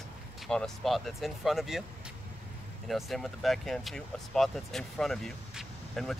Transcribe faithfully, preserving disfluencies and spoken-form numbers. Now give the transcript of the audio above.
On a spot that's in front of you. You know, same with the backhand too, a spot that's in front of you. And with